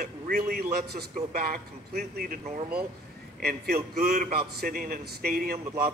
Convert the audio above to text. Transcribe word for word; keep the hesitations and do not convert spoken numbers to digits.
That really lets us go back completely to normal and feel good about sitting in a stadium with lots.